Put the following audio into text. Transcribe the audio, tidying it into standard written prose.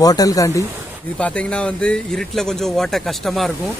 ஹோட்டலுக்காண்டி. இது பார்த்தீங்கன்னா வந்து இருட்டில் கொஞ்சம் ஓட்ட கஷ்டமாக இருக்கும்.